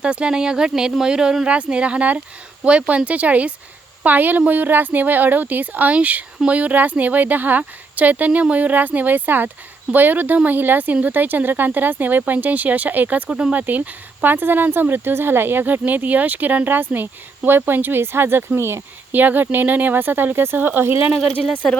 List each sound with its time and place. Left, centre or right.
0.0 s speech: centre; by 21.0 s right
21.2 s speech: centre